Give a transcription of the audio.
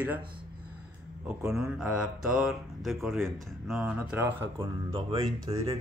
O con un adaptador de corriente. No trabaja con 220 directo.